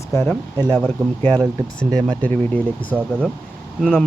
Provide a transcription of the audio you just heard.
നമസ്കാരം, എല്ലാവർക്കും കേരള ടിപ്സിന്റെ മറ്റൊരു വീഡിയോയിലേക്ക് സ്വാഗതം. ഇന്ന് നമ്മൾ